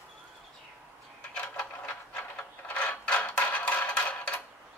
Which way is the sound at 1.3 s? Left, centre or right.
Left.